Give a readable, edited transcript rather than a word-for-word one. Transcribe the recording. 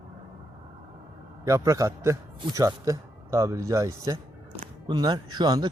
Yaprak attı, uç attı tabiri caizse. Bunlar şu anda.